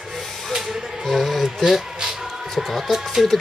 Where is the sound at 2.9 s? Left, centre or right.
Centre.